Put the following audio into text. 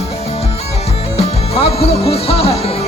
হাতগুলো কোথায়?